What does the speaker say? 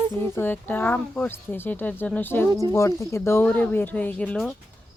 তো একটা আম পড়ছে, সেটার জন্য সে ঘর থেকে দৌড়ে বের হয়ে গেল।